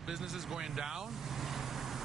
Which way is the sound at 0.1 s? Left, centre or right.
Centre.